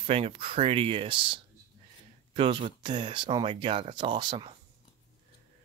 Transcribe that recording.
Fang of Critias goes with this. Oh my god, that's awesome.